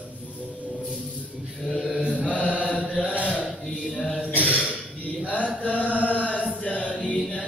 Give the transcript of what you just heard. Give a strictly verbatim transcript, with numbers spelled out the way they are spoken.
Menghadapi Nabi di atas jalinan.